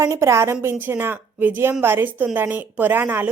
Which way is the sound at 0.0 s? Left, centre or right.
Right.